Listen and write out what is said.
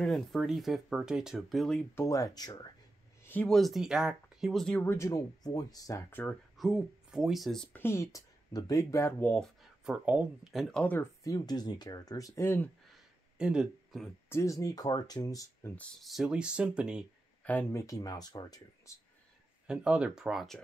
135th birthday to Billy Bletcher. He was the original voice actor who voices Pete, the Big Bad Wolf, for all and other few Disney characters in the Disney cartoons and Silly Symphony and Mickey Mouse cartoons and other projects.